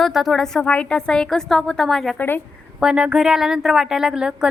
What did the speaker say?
होता थोडासा व्हाईट असा एकच टॉप होता माझ्याकडे, पण घरी आल्यानंतर वाटायला लागलं.